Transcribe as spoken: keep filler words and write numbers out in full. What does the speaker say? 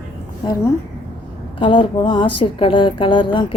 பாருங்க, கலர் போடும். Acid colour colour தான்.